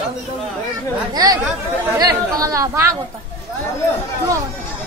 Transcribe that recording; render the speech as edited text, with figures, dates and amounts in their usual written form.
ए, पगला भाग होता।